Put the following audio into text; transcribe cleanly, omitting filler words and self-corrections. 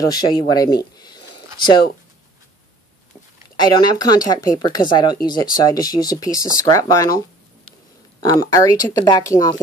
It'll show you what I mean. So I don't have contact paper because I don't use it, so I just used a piece of scrap vinyl. I already took the backing off.